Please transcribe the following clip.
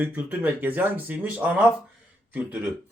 Kültür merkezi hangisiymiş? Anaf kültürü.